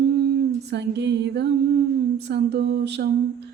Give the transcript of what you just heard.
சங்கீதம் சந்தோஷம்.